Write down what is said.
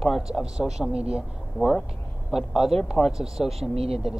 Parts of social media work, but other parts of social media that